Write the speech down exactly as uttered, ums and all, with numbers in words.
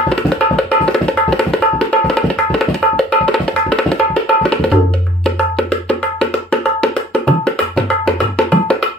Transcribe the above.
(no speech)